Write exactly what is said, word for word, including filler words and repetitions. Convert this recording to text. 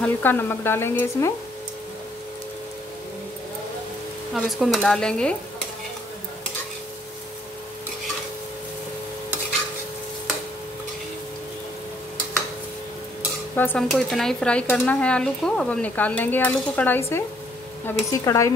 हल्का नमक डालेंगे इसमें। अब इसको मिला लेंगे। बस हमको इतना ही फ्राई करना है आलू को। अब हम निकाल लेंगे आलू को कढ़ाई से। अब इसी कढ़ाई में।